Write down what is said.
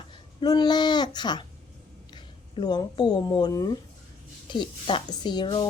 รุ่นแรกค่ะ หลวงปู่หมุน ทิตะสีโร